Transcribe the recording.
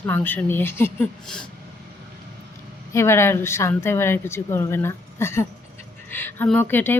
মাংস নিয়ে। এবার আর শান্ত, এবার আর কিছু করবে না। আমি ওকে এটাই।